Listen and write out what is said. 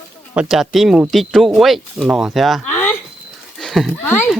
Ua cas tib mus tib rub ua no thiab.